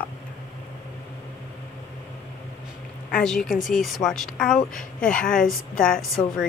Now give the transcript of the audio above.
As you can see, swatched out, it has that silvery